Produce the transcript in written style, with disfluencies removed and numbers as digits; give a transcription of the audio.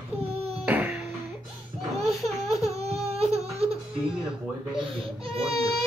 Being in a boy band is wonderful.